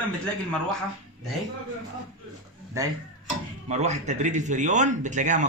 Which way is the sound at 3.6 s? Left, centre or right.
Centre.